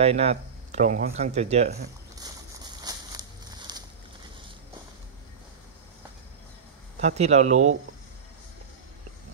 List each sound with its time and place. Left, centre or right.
0.0 s speech: centre
2.1 s a sound: centre
7.0 s speech: centre